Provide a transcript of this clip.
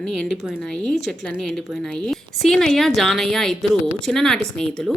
ఎండిపోయినాయి, చెట్లన్నీ ఎండిపోయినాయి. సీనయ్య, జానయ్య ఇద్దరు చిన్ననాటి స్నేహితులు.